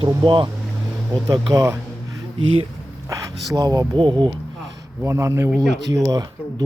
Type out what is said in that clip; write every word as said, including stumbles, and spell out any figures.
Труба отака. І, слава Богу, вона не улетіла.